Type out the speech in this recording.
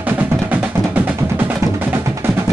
(no speech)